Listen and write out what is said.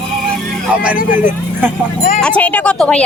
আচ্ছা, এটা কত ভাইয়া?